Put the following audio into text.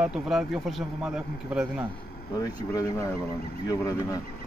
Το βράδυ, δύο φορές την εβδομάδα έχουμε και βραδινά. Τώρα έχει βραδινά, έβαλαν, δύο βραδινά.